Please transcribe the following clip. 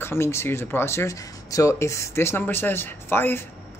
Coming series of processors. So if this number says 5,